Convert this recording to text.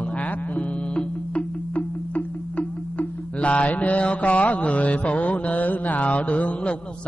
Ác. Lại nếu có người phụ nữ nào đương lúc.